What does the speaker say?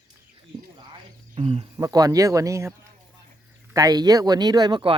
เมื่อก่อนเยอะกว่านี้ครับ ไก่เยอะกว่านี้ด้วยเมื่อก่อน